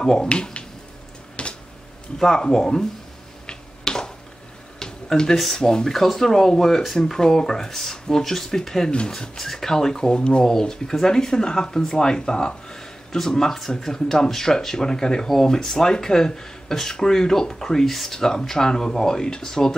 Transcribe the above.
One, that one, and this one, because they're all works in progress, will just be pinned to calico and rolled, because anything that happens like that doesn't matter, because I can damp stretch it when I get it home. It's like a screwed up creased that I'm trying to avoid. So